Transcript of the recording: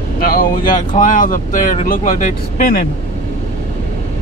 Uh-oh, we got clouds up there that look like they're spinning.